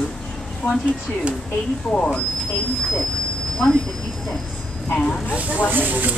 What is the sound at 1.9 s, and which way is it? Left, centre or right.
Speech, left.